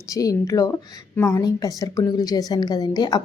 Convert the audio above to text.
ఇంట్లో మార్నింగ్ పెసర పునుగులు చేశాను కదండి. ఆ.